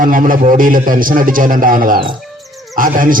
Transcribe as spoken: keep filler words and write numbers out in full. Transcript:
നമ്മുടെ ബോഡിയിൽ ടെൻഷൻ അടിച്ചാലുണ്ടാകുന്നതാണ്. ആ ടെൻഷൻ.